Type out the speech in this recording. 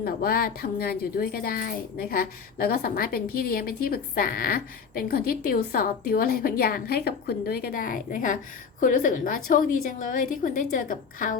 แบบว่าทำงานอยู่ด้วยก็ได้นะคะ แล้วก็สามารถเป็นพี่เลี้ยงเป็นที่ปรึกษา เป็นคนที่ติวสอบติวอะไรบางอย่างให้กับคุณด้วยก็ได้นะคะ คุณรู้สึกเหมือนว่าโชคดีจังเลยที่คุณได้เจอกับเขา